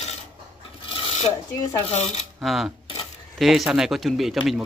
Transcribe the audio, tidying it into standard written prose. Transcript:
Sợ chứ sao không? À, thế sau này có chuẩn bị cho mình một.